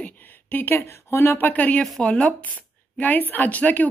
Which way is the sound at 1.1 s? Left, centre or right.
Left.